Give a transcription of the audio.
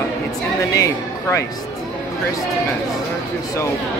It's in the name, Christ, Christmas. So.